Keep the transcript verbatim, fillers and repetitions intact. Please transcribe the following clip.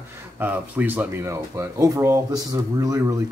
uh, please let me know. But overall, this is a really, really